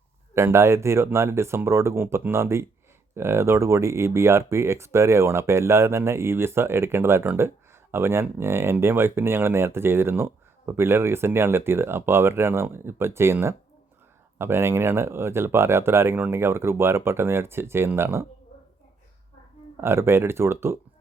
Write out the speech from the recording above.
2024 ഡിസംബറോട് 31-ാം തീയതി അതോടുകൂടി ഈ BRP expiry ആവുകയാണ്. അപ്പോൾ എല്ലാവരും തന്നെ ഈ വിസ എടുക്കേണ്ടതായിട്ടുണ്ട്. അപ്പോൾ ഞാൻ എന്റെയും വൈഫിന്റെയും ഞങ്ങൾ നേരത്തെ ചെയ്തിരുന്നു. അപ്പോൾ പിള്ളേർ റീസെന്റ്ലി ആണല്ലോ എത്തിയത്. അപ്പോൾ അവരുടെയാണ് ഇപ്പോൾ ചെയ്യുന്നത്. അപ്പോൾ ഞാൻ എങ്ങനെയാണ്, ചിലപ്പോൾ അറിയാത്തവരാരെങ്കിലും ഉണ്ടെങ്കിൽ അവർക്കൊരു ഉപകാരപ്പെട്ടെന്ന് വിചാരിച്ച് ചെയ്യുന്നതാണ്. അവരുടെ പേരടിച്ചു കൊടുത്തു.